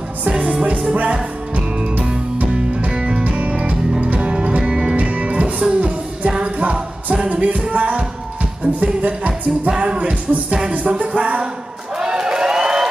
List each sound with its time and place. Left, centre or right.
0.3 s music: centre
0.9 s speech: right
2.9 s music: right
4.9 s music: right
8.7 s speech: right
9.7 s music: right
12.0 s a sound: right